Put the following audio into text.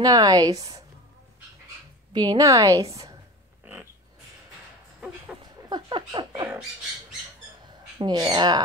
Nice. Be nice. Yeah.